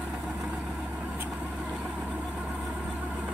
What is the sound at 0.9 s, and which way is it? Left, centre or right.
Vehicle, centre.